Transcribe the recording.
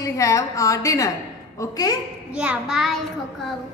Have our dinner. Okay? Yeah, bye, Coco.